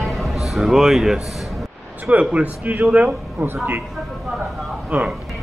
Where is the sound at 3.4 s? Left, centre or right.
Right.